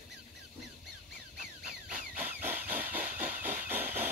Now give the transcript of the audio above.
(no speech)